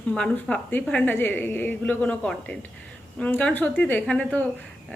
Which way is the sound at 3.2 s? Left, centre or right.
Centre.